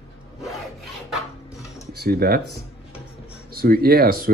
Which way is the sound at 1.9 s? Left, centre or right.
Right.